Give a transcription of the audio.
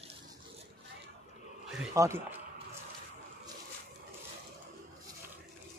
आ गया।